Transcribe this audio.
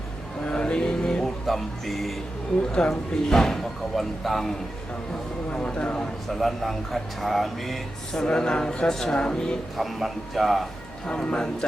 ปารินิ พุตตัมปี พุทธัมปี ตังภควันตัง ภะคะวันตัง สรณังคัจฉามิ สรณังคัจฉามิ ธัมมันจา ธัมมันจ